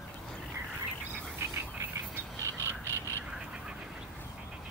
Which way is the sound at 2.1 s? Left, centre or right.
Right.